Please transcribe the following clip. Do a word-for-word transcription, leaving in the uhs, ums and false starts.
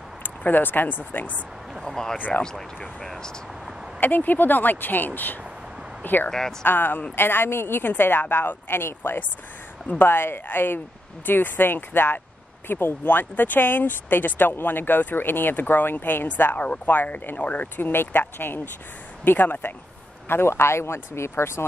for those kinds of things. Omaha drivers like to go fast. I think people don't like change here. That's Um, and I mean, you can say that about any place, but I do think that people want the change. They just don't want to go through any of the growing pains that are required in order to make that change become a thing. How do I want to be personally?